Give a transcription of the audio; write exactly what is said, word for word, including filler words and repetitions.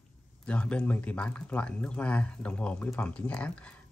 Rồi bên mình thì bán các loại nước hoa, đồng hồ, mỹ phẩm chính hãng.